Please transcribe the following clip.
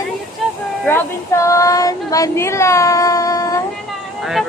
Robinson, Manila! Hi.